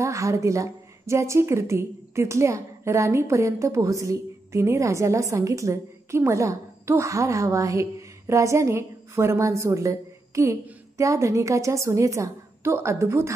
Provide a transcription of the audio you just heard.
हार दिला, ज्याची कीर्ती तिथल्या राणीपर्यंत पोहोचली. तिने राजाला सांगितलं की मला तो हार हवा आहे. राजाने फरमान सोडलं की त्या धनिकाच्या सुनेचा तो अद्भुत.